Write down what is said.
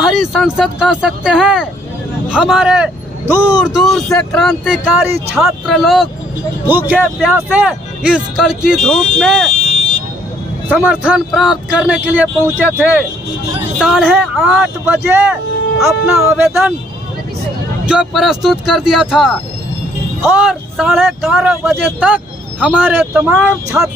बाहरी संसद कह सकते हैं। हमारे दूर दूर से क्रांतिकारी छात्र लोग भूखे प्यासे इस कड़की धूप में समर्थन प्राप्त करने के लिए पहुंचे थे। 8:30 बजे अपना आवेदन जो प्रस्तुत कर दिया था और 11:30 बजे तक हमारे तमाम छात्र।